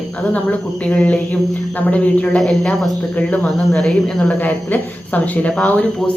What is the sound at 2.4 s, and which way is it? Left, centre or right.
A woman's voice, centre.